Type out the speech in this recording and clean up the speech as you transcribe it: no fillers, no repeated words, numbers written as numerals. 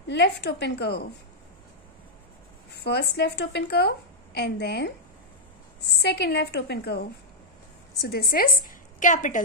Left open curve. First left open curve and then second left open curve. So this is capital.